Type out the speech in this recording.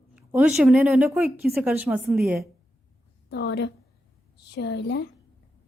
Onu şöminenin önüne koy, kimse karışmasın diye. Doğru. Şöyle.